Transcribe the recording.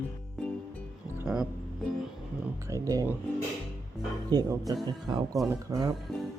ครับ นำไข่แดง แยกออกจากไข่ขาวก่อนนะครับ